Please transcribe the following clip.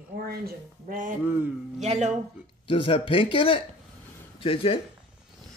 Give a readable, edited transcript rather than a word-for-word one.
Orange and red, yellow. Does it have pink in it, JJ?